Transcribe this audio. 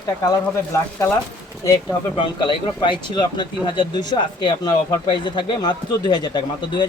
একটা কালার হবে black colour, একটা হবে ব্রাউন কালার। এগুলো প্রাইস ছিল আপনার 3200, আজকে আপনার অফার প্রাইসে থাকবে মাত্র 2000 টাকা, মাত্র 2000।